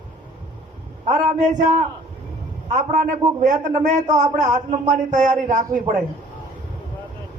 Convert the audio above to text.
હર હંમેશા આપણાને કોઈક વેત નમે તો આપણે હાથ નમવાની તૈયારી રાખવી પડે.